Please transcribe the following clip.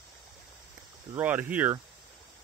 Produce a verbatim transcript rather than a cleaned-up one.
Right here.